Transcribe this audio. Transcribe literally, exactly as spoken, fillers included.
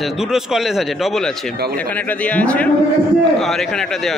দুটো স্করলেস আছে, ডবল আছে, এখানে একটা দেওয়া আছে আর এখানে একটা দেওয়া।